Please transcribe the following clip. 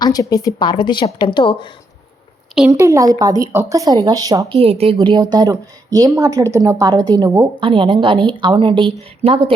అని చెప్పేసి పార్వతి చెప్పడంతో ఇంటిల్లాది పాది ఒక్కసారిగా షాకీ అయితే గురి అవుతారు. ఏం మాట్లాడుతున్నావు పార్వతి నువ్వు అని అనగానే, అవునండి నాకు.